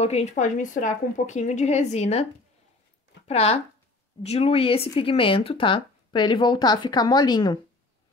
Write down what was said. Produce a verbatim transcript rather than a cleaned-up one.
Que a gente pode misturar com um pouquinho de resina pra diluir esse pigmento, tá? Pra ele voltar a ficar molinho.